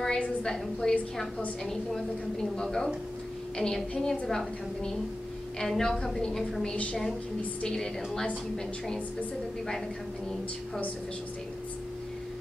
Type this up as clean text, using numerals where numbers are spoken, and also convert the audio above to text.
Summarizes that employees can't post anything with the company logo, any opinions about the company, and no company information can be stated unless you've been trained specifically by the company to post official statements.